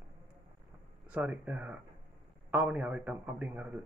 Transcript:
Sorry, Avani Avittam அப்படிங்கிறது.